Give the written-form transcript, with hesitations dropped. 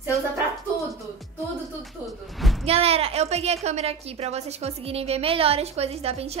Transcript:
Você usa pra tudo, tudo, tudo, tudo. Galera, eu peguei a câmera aqui pra vocês conseguirem ver melhor as coisas da Pentear.